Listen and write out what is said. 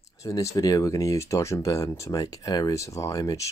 So in this video we're going to use dodge and burn to make areas of our image